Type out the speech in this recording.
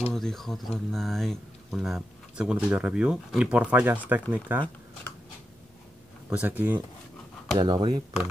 Dijo otro night con la segunda video review. Y por fallas técnicas, pues aquí ya lo abrí, pero.